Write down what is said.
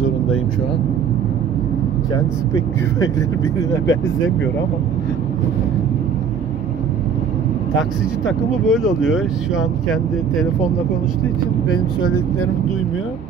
Zorundayım şu an. Kendisi pek güvenilir birine benzemiyor ama. Taksici takımı böyle oluyor. Şu an kendi telefonla konuştuğu için benim söylediklerimi duymuyor.